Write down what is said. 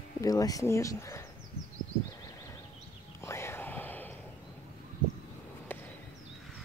Белоснежных. Ой.